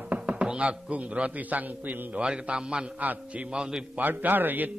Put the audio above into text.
Wong Agung Drati Sang Pindhawari Ketaman Aji Maunti Badar.